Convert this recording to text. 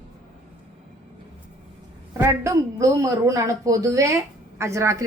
റെഡും blue maroon ആണ് പൊതുവേ അജ്രാക്കിൽ.